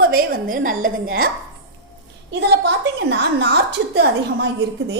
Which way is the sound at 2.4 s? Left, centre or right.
Right.